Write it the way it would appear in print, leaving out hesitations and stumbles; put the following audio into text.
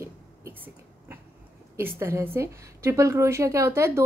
एक सेकेंड, इस तरह से ट्रिपल क्रोशिया क्या होता है, दो।